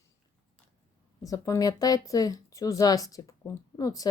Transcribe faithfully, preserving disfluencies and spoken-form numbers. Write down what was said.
Запам'ятайте цю застібку. Ну, це